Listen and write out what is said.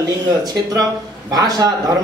लिङ्ग, क्षेत्र, भाषा, धर्म।